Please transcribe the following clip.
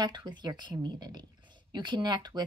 Connect with your community. You connect with